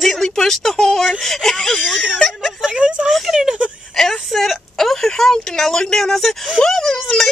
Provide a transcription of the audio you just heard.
Accidentally pushed the horn. And I was looking around, I was like, who's honking at us? And I said, oh, who honked? And I looked down, I said, what was me?